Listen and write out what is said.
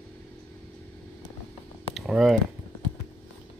All right.